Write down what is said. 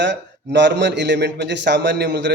Normal element म्हणजे सामान्य मूलद्रव्य.